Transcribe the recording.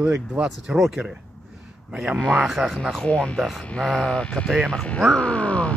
Человек 20 рокеры. На Ямахах, на Хондах, на КТМах.